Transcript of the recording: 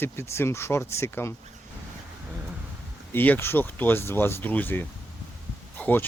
Під цим шортсиком. І якщо хтось з вас, друзі, хоче.